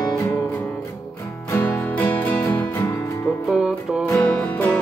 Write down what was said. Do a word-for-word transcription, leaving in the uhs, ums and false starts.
(no speech)